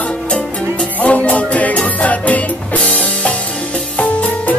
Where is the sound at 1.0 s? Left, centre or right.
Left.